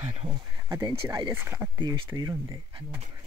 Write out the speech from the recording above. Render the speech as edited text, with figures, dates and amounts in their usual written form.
あ、電池ないですかっていう人いるんで、